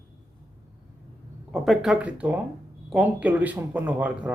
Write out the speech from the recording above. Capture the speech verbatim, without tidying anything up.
অপেক্ষাকৃত কম ক্যালোরি সম্পন্ন হওয়ার কারণে।